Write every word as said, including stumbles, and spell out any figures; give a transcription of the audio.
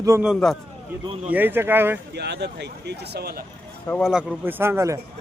दोन दोन दात. हे दोन दोन. यायचं काय होय? ती आदत आहे, त्याची सव्वा लाख. सव्वा लाख रुपये सांगाल्या.